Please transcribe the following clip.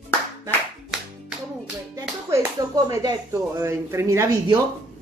Beh, comunque, detto questo, come detto in 3000 video,